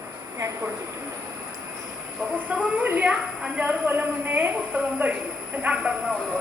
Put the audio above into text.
ഞാൻ കൊടുത്തിട്ടുണ്ട്. ഇപ്പോൾ പുസ്തകമൊന്നുമില്ല. 5-6 കൊല്ലം മുന്നേ പുസ്തകം കഴിഞ്ഞു, രണ്ടെണ്ണം ഉള്ളൂ.